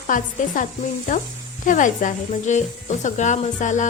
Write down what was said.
5 ते 7 मिनटं ठेवायचा आहे, म्हणजे तो सगळा मसाला.